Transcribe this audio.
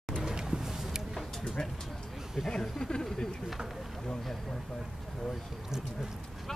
Picture, picture. We only had 25 boys, so.